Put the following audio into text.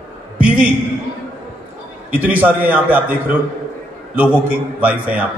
बीवी इतनी सारी है यहाँ पे, आप देख रहे हो लोगों की वाइफ है यहाँ।